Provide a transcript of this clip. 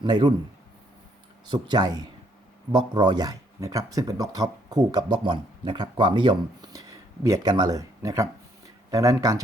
ในรุ่น สุขใจ บล็อกรอใหญ่นะครับซึ่งเป็นบล็อกท็อปคู่กับบล็อกมอนนะครับความนิยม เบียดกันมาเลยนะครับ ดังนั้นการ